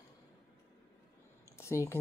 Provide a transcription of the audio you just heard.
So you can